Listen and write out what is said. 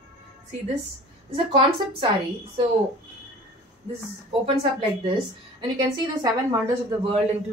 See, this is a concept saree. So this opens up like this, and you can see the 7 wonders of the world,